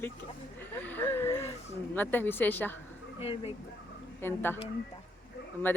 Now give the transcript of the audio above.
ಮತ್ತೆ ವಿಶೇಷ? ಹೇಳ್ಬೇಕು. ಎಂತ? ಎಂತ? ನಮ್ಮದೇ.